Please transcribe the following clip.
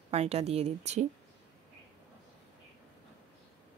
পানিটা দিয়ে দিচ্ছি।